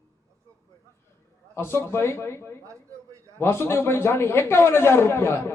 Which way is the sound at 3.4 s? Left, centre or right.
Left.